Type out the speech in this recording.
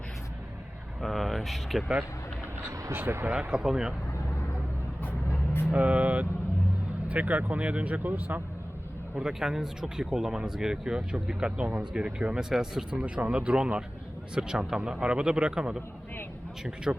Şirketler, işletmeler kapanıyor. Tekrar konuya dönecek olursam burada kendinizi çok iyi kollamanız gerekiyor. Çok dikkatli olmanız gerekiyor. Mesela sırtımda şu anda drone var. Sırt çantamda. Arabada bırakamadım. Çünkü çok